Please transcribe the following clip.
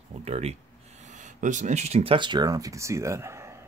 A little dirty. There's some interesting texture. I don't know if you can see that.